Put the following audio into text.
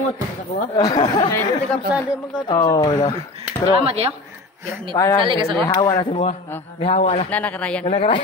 Sa ko. Kay di ka sa di man ka. Oh, no. Pero Salamat kayo. Para Sali ka sa ko. Nihawa na semua. Nihawa na. Nana karayan. Nana.